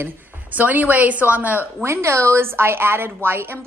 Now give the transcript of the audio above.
So anyway, so on the windows, I added white and